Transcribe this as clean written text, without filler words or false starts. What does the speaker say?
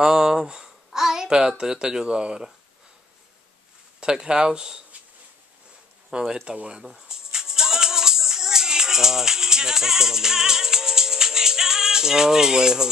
Ah, espérate, yo te ayudo ahora. Tech House. Vamos a ver si está bueno. Ay, no está sonando nada. Oh, wait, hold.